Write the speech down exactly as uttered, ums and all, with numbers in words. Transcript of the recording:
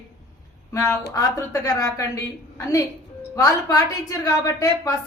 మా ఆతృతగా రాకండి అన్నీ వాళ్ళు పాటించారు కాబట్టే. పసు.